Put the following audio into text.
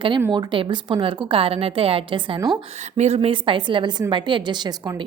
కానీ 3 table spoon వరకు కారాన్ని అయితే యాడ్ చేశాను. మీరు మీ స్పైస్ లెవెల్స్ని బట్టి అడ్జస్ట్ చేసుకోండి.